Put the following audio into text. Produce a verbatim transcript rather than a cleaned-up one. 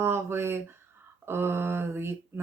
Е,